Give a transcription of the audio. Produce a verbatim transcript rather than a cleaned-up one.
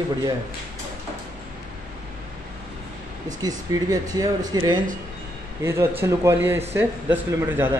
बढ़िया है, इसकी स्पीड भी अच्छी है और इसकी रेंज ये जो अच्छे लुक वाली है इससे दस किलोमीटर ज़्यादा है।